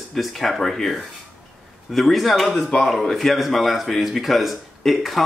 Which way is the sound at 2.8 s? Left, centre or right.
Centre.